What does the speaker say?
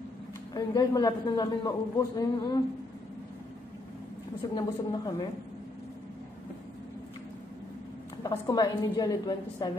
Ayun guys, malapit na namin maubos. Ayun, Busog na busog na kami. Lakas kumain ni Jelly 27.